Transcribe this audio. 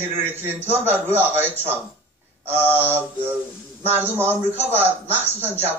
هیلاری کلینتون و روی آقای ترامپ. مردم آمریکا و مخصوصا.